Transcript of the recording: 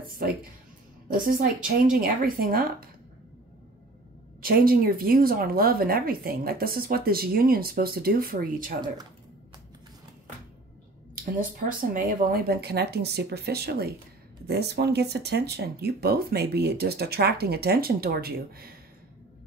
It's like, this is like changing everything up. Changing your views on love and everything. Like, this is what this union is supposed to do for each other. And this person may have only been connecting superficially. This one gets attention. You both may be just attracting attention towards you.